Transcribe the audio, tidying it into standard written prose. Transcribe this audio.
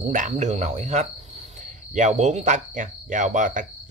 Cũng đảm đường nổi hết. Dao 4 tấc nha, dao 3 tấc.